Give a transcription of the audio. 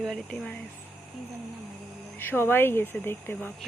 বাড়িতেই মারা গেছে। সবাই গেছে দেখতে, বাপরে।